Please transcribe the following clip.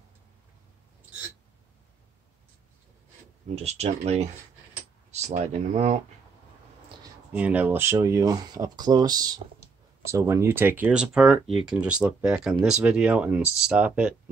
I'm just gently sliding them out, and I will show you up close. So when you take yours apart, you can just look back on this video and stop it.